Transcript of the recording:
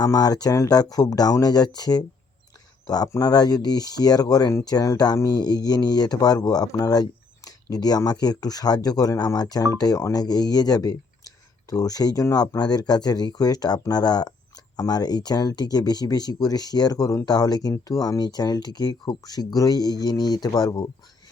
আমার চ্যানেলটা খুব ডাউনে যাচ্ছে। তো আপনারা যদি শেয়ার করেন চ্যানেলটা আমি এগিয়ে নিয়ে যেতে পারবো। আপনারা যদি আমাকে একটু সাহায্য করেন আমার চ্যানেলটাই অনেক এগিয়ে যাবে। তো সেই জন্য আপনাদের কাছে রিকোয়েস্ট, আপনারা আমার এই চ্যানেলটিকে বেশি বেশি করে শেয়ার করুন, তাহলে কিন্তু আমি চ্যানেলটিকে খুব শীঘ্রই এগিয়ে নিয়ে যেতে পারবো।